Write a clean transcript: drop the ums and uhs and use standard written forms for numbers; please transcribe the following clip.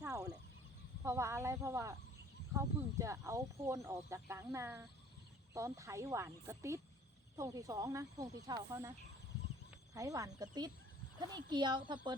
ช่าแหละ เพราะว่าอะไรเพราะว่าเขาเพิ่งจะเอาโพนออกจากกลางนา ตอนไถหวานก็ติด ทงที่สองนะทงที่เช่าเขานะ ไถหวานก็ติดถ้านี่เกี่ยวถ้าเปิด